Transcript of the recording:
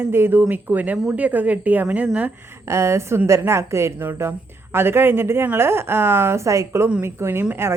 എന്ത് ചെയ്തു, മിക്കുവിന്റെ മുടിയൊക്കെ കെട്ടി അവനൊന്ന് സുന്ദരനാക്കുകയായിരുന്നു കേട്ടോ. അത് കഴിഞ്ഞിട്ട് ഞങ്ങൾ സൈക്കിളും മിക്കുവിനെയും.